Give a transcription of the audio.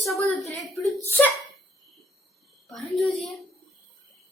சபதத்திலே பிடிச்ச பரஞ்சோதிய.